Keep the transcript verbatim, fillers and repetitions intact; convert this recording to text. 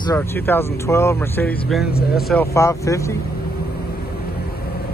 This is our two thousand twelve Mercedes-Benz S L five fifty.